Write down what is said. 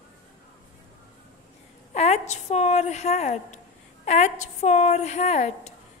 H for hat, H for hat.